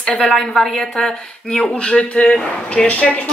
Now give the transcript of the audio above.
Eveline Variete nieużyty. Czy jeszcze jakiś?